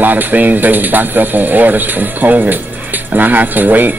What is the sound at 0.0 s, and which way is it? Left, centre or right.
Speech, right.